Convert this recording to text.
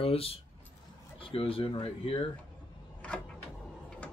This goes in right here.